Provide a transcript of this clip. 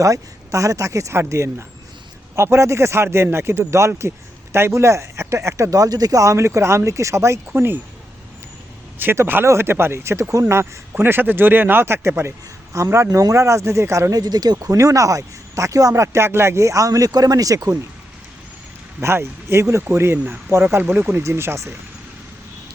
হয় তাহলে তাকে ছাড় দিয়েন না, অপরাধীকে ছাড় দেন না। কিন্তু দল কি তাই বলে একটা একটা দল যদি কেউ আওয়ামী লীগ করে, আওয়ামী লীগকে সবাই খুনি? সে তো ভালো হতে পারে, সে তো খুন না, খুনের সাথে জড়িয়ে নাও থাকতে পারে। আমরা নোংরা রাজনীতির কারণে যদি কেউ খুনিও না হয় তাকেও আমরা ট্যাগ লাগিয়ে আওয়ামী লীগ করে মানে সে খুনি। ভাই, এইগুলো করিয়েন না, পরকাল বলে কোনো জিনিস আছে।